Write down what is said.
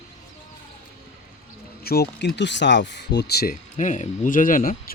চোখ কিন্তু সাফ হচ্ছে, হ্যাঁ বোঝা যায় না।